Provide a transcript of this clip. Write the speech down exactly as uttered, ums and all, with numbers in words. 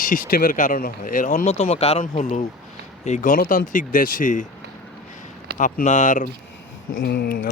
সিস্টেমের কারণে হয়। এর অন্যতম কারণ হলো এই গণতান্ত্রিক দেশে আপনার।